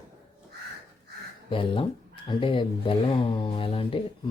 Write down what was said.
బెల్లం అంటే బెల్లం ఎలా అంటే.